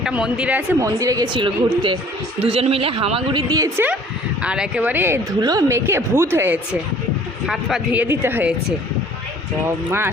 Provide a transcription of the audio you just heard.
একটা মন্দির আছে, মন্দিরে গেছিলো ঘুরতে, দুজন মিলে হামাগুড়ি দিয়েছে আর একেবারে ধুলো মেখে ভূত হয়েছে, হাত পা ধুয়ে দিতে হয়েছে। মা।